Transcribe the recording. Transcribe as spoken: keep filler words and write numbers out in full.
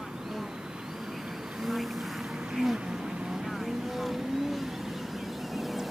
One zero. Flight path zero point nine.